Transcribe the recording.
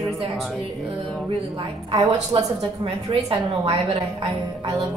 I actually really liked. I watch lots of documentaries. I don't know why, but I love.